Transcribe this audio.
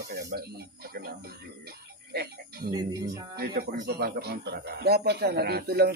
Kaya ba, mga sasakyan lang maliliit. Dito pag nagpapasok ng truck. Dapat sana dito lang.